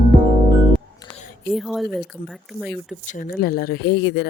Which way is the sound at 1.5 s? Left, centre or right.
Centre.